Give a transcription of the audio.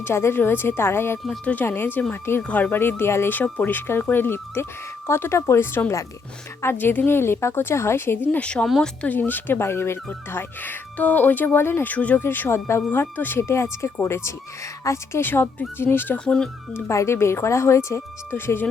যাদের রয়েছে তারাই একমাত্র জানে যে মাটির ঘরবাড়ির দেয়াল এসব পরিষ্কার করে লিপতে কতটা পরিশ্রম লাগে। আর যেদিন এই লেপা কোচা হয় সেদিন না সমস্ত জিনিসকে বাইরে বের করতে হয়। তো ওই যে বলে না সুযোগের সদ্ব্যবহার, তো সেটাই আজকে করেছি। আজকে সব জিনিস যখন বাইরে বের করা হয়েছে তো সেই জন্য।